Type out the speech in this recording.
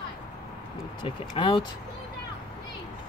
We'll take it out.